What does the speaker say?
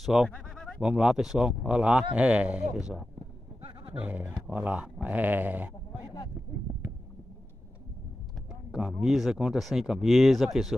Pessoal, vamos lá, pessoal. Olha lá, pessoal. Olha lá, é. Camisa contra sem camisa, pessoal.